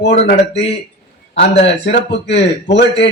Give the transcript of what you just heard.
நடத்தி அந்த சிறப்புக்கு புகழ் தேடி.